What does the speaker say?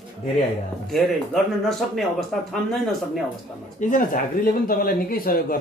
धेरै आइरहेको छ, धेरै लड्न नसक्ने अवस्था, थाम्नै नसक्ने अवस्थामा छ। एकजना झाँक्रीले पनि तपाईँलाई निकै सहयोग।